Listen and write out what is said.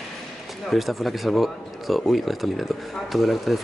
Pero esta fue la que salvó todo, uy, ¿dónde está mi dedo? Todo el arte de